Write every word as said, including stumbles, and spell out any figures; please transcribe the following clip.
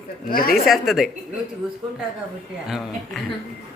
ఇంక తీసేస్తుంది. నువ్వు చూసుకుంటావు కాబట్టి. ఆ.